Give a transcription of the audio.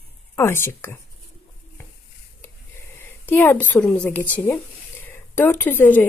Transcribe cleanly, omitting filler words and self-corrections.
A şıkkı. Diğer bir sorumuza geçelim. 4 üzeri